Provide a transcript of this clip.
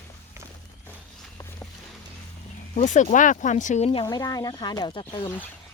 รู้สึกว่าความชื้นยังไม่ได้นะคะ เดี๋ยวจะเติม